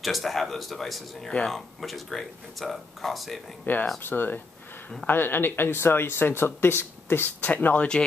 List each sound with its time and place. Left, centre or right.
0.0 s speech: centre
3.7 s speech: left
7.3 s speech: left